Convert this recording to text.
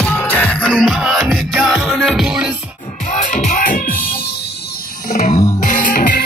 जय हनुमान ज्ञान गुण।